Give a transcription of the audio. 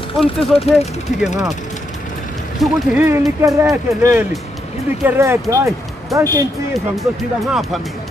Unsizwa othe ijike ngapha. Sho ukuthi yini ikereke leli? Yini ikereke? Hayi, kanti insizwa ngizojika ngapha mina.